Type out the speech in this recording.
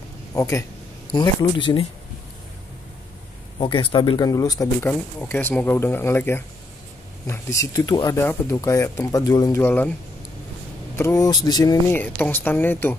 Oke, nge-lag lu di sini. Oke, stabilkan dulu, stabilkan. Oke, semoga udah nggak nge-lag ya. Nah, di situ tuh ada apa tuh, kayak tempat jualan-jualan. Terus di sini nih tong standnya itu.